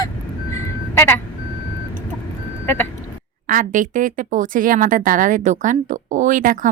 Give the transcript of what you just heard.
Tata tata. আর দেখতে দেখতে পৌঁছে যায় আমাদের দাদাদের দোকান। তো ওই দেখো।